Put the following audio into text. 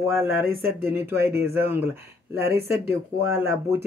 La recette de nettoyer des ongles, la recette de quoi la beauté.